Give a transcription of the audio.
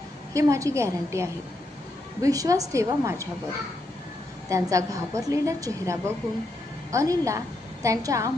हे माझी गॅरंटी आहे. विश्वास ठेवा माझ्यावर. त्यांचा घाबरलेला चेहरा बघून अनिलला त्यांच्या.